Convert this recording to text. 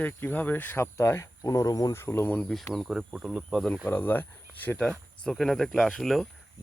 কিভাবে সপ্তাহে 15 মণ, 16 মণ, 20 মণ করে পটল উৎপাদন করা যায় সেটা চোখে না দেখলে আসলেও।